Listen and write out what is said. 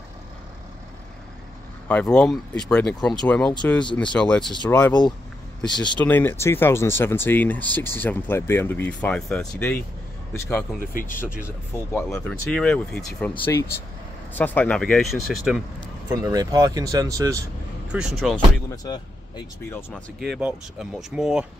Hi everyone, it's Braden at Crompton Way Motors, and this is our latest arrival. This is a stunning 2017 67 plate BMW 530d. This car comes with features such as full black leather interior with heated front seats, satellite navigation system, front and rear parking sensors, cruise control and speed limiter, 8-speed automatic gearbox and much more.